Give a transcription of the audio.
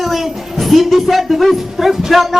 72 стрибка на.